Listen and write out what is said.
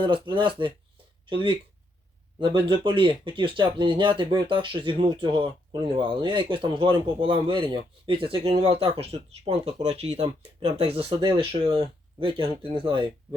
Раз принесли, чоловік на бензопилі хотів зчеплення зняти, бив так, що зігнув цього колінвала. Ну, я якось там з горем пополам вирівняв. Дивіться, цей колінвал також тут шпонка, коротше, її там прям так засадили, що витягнути не знаю.